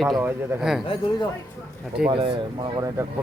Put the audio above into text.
ভালো, এই যে দেখেন। হ্যাঁ, ঠিক আছে। মনে করেন এটা।